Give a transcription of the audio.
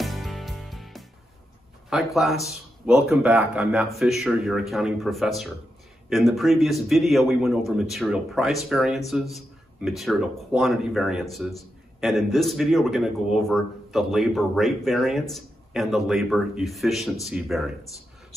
Hi class, welcome back. I'm Matt Fisher, your accounting professor. In the previous video, we went over material price variances, material quantity variances, and in this video, we're going to go over the labor rate variance and the labor efficiency variance.